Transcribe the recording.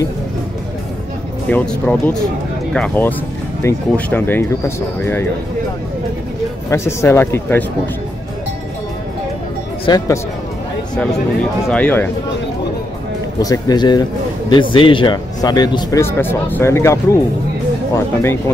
Tem outros produtos, carroça, tem coxo também, viu, pessoal? E aí, ó. Essa sela aqui que tá exposta. Certo, pessoal? Selas bonitas aí, olha. Você que deseja saber dos preços, pessoal, só é ligar pro Hugo. Ó, também.